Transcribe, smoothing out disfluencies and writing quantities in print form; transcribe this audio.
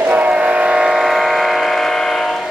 (no speech)